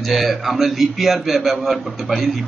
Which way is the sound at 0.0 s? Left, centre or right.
Centre.